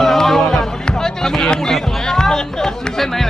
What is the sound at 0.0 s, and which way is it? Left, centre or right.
Music, centre.